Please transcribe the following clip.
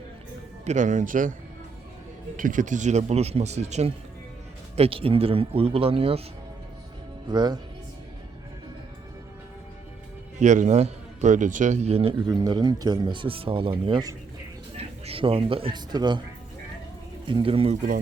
Bir an önce tüketiciyle buluşması için ek indirim uygulanıyor ve yerine böylece yeni ürünlerin gelmesi sağlanıyor. Şu anda ekstra indirim uygulandı.